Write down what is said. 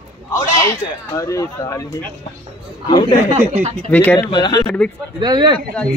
अरे साले। विकेट। इधर।